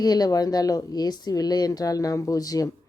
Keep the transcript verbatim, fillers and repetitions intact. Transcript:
வாழ்ந்தாலும் இயேசு இல்லை என்றால் நாம் பூஜ்ஜியம்.